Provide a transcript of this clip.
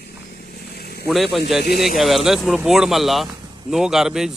कुणय पंचायतीन एक अवेरनेस म्हणून बोर्ड मारला, नो गार्बेज.